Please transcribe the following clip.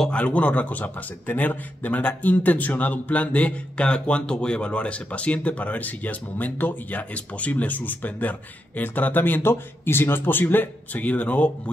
Alguna otra cosa pase. Tener de manera intencionada un plan de cada cuánto voy a evaluar a ese paciente para ver si ya es momento y ya es posible suspender el tratamiento y si no es posible, seguir de nuevo muy